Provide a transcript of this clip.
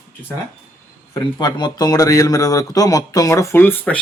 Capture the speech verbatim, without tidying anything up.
చూసారా? Front part మొత్తం కూడా రియల్ మిర్రర్ వర్క్తో మొత్తం కూడా ఫుల్ స్పెషల్.